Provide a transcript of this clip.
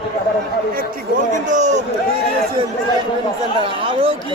একটি গোল কিন্তু দিয়ে দিয়েছেন সেন্টার। আরও কি।